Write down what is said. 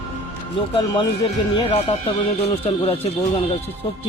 Local মানুষদেরকে নিয়ে রাত 8টা পর্যন্ত অনুষ্ঠান করাচ্ছে, বাউল গান গাচ্ছে, সব।